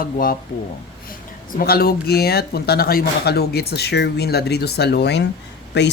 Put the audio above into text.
Gwapo. So mga kalugit, punta na kayo mga kalugit sa Sherwin Ladrido Salon.